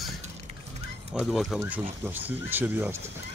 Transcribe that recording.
Hadi bakalım çocuklar, siz içeriye artık.